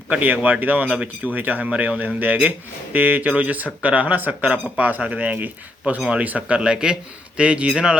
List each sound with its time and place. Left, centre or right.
0.2 s speech: right
6.6 s speech: centre